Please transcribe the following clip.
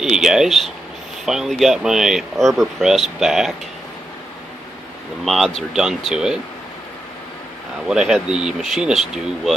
Hey guys, finally got my Arborpress back. The mods are done to it. What I had the machinist do